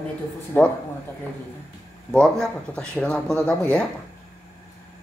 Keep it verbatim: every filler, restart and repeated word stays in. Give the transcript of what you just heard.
Meteu o focinho na minha bunda, tu acredita? Bob, rapaz, tu tá cheirando a bunda da mulher, rapaz.